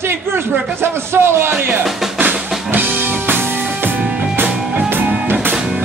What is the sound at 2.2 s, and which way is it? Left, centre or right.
Music, right.